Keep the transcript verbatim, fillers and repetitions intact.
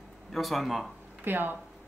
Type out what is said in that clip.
要酸吗？不要。